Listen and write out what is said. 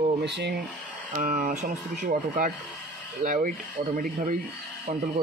Machine সমস্ত কিছু auto cut, light অটোমেটিকভাবেই control.